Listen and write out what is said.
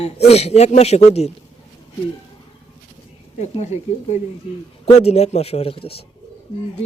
এক মাসে কয়দিন? কি এক মাসে কি কয়দিন কি? কয়দিন এক মাস হয়ে গেছে?